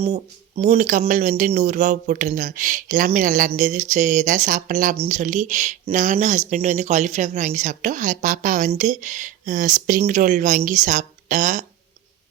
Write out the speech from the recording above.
மூணு கம்மல் வந்து 100 ரூபா போட்டிருந்தாங்க. எல்லாமே நல்லா இருந்தது. சரி, எதாவது சாப்பிட்லாம் அப்படின்னு சொல்லி நானும் ஹஸ்பண்டும் வந்து காலிஃப்ளவர் வாங்கி சாப்பிட்டோம். பாப்பா வந்து ஸ்ப்ரிங் ரோல் வாங்கி சாப்பிட்டா.